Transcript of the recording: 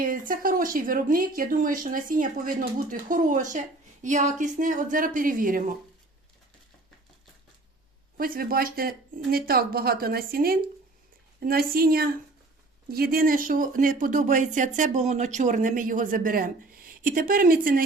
Це хороший виробник. Я думаю, що насіння повинно бути хороше, якісне. От зараз перевіримо. Ось ви бачите, не так багато насінин. Насіння. Єдине, що не подобається, це, бо воно чорне, ми його заберемо. І тепер ми це